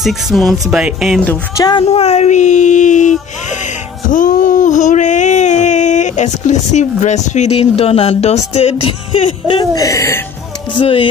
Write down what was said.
6 months by end of January. Oh, hooray! Exclusive breastfeeding done and dusted. So.